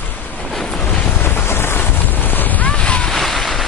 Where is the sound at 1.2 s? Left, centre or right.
Left.